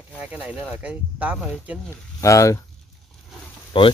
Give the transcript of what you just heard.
Hai cái này nữa là cái 8 hay cái 9 gì. Ờ. Ủa.